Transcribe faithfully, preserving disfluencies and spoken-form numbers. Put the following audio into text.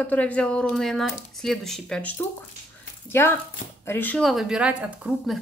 Которые я взяла у Ронена. Следующие пять штук я решила выбирать от крупных.